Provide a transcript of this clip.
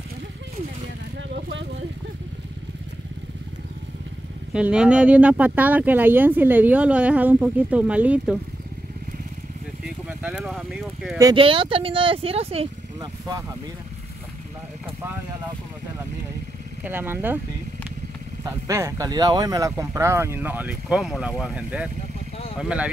Ay, me le agarraba fuego. El nene dio una patada que la Jensi le dio, lo ha dejado un poquito malito. Sí, comentarle a los amigos que... ¿Yo ya no terminó de decir o sí? Una faja, mira. Esta faja ya la va a conocer la amiga ahí. ¿Que la mandó? Sí. Tal vez, en calidad hoy me la compraban y no, ¿cómo la voy a vender? Hoy me la